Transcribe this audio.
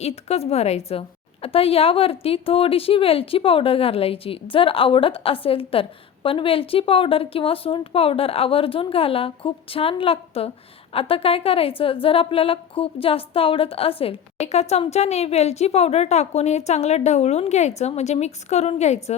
इतकंच भरायचं. आता यावरती थोडीशी वेलची पावडर घालायची जर आवडत असेल तर, पण वेलची पावडर किंवा सुंठ पावडर आवर्जून घाला, खूप छान लागतं. आता काय करायचं, जर आपल्याला खूप जास्त आवडत असेल एका चमच्याने वेलची पावडर टाकून हे चांगलं ढवळून घ्यायचं, म्हणजे मिक्स करून घ्यायचं.